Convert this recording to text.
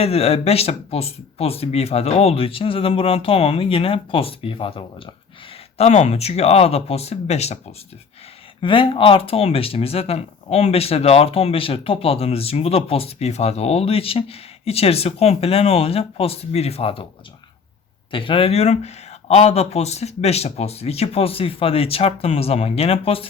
5 de pozitif bir ifade olduğu için zaten buranın tamamı yine pozitif bir ifade olacak. Tamam mı? Çünkü A da pozitif, 5 de pozitif. Ve artı 15 demiş. Zaten 15 ile de artı 15'leri topladığımız için bu da pozitif bir ifade olduğu için içerisi komple ne olacak? Pozitif bir ifade olacak. Tekrar ediyorum. A da pozitif, 5 de pozitif. İki pozitif ifadeyi çarptığımız zaman gene pozitif.